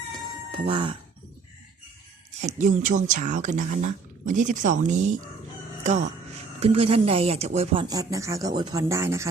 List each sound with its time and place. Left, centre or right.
0.1 s a sound: centre
0.7 s speech: centre
2.4 s speech: right
6.6 s speech: right